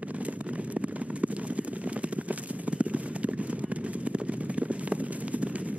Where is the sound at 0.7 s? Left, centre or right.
Right.